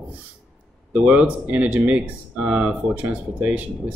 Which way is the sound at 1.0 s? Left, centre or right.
Centre.